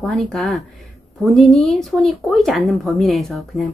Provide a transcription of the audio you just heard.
하니까 본인이 손이 꼬이지 않는 범위 내에서 그냥.